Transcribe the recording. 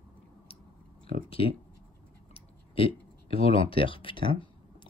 Ok. Et volontaire, putain.